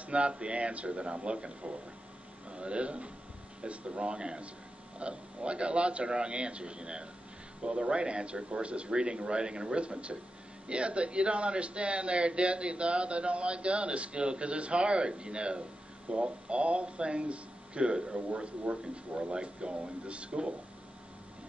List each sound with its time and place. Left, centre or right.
0.0 s speech: right